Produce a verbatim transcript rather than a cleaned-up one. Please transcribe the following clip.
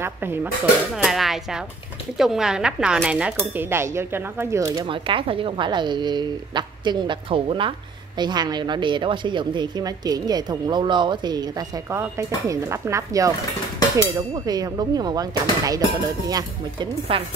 Nắp thì mắc cười nó lai lai sao. Nói chung là nắp nồi này nó cũng chỉ đầy vô cho nó có vừa cho mỗi cái thôi, chứ không phải là đặc trưng đặc thù của nó. Thì hàng này nội địa đã qua sử dụng thì khi mà chuyển về thùng lô lô thì người ta sẽ có cái trách nhiệm là lắp nắp vô. Có khi là đúng, có khi không đúng, nhưng mà quan trọng là đậy được là được nha. mười chín phân.